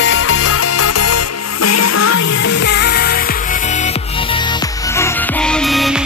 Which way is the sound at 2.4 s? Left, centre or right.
Left.